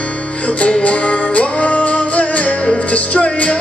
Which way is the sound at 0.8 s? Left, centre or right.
Left.